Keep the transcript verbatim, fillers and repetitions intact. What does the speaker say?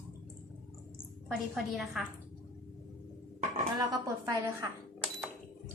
พอดีพอดีนะคะ แล้วเราก็เปิดไฟเลยค่ะ